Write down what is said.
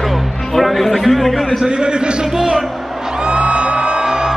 All right, we got a few more minutes. Are you ready for some more?